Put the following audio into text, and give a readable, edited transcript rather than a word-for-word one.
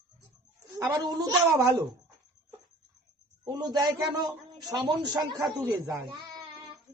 আবার উলু দেওয়া ভালো। উলু দেয় কেন? সমন সংখ্যা দূরে যায়।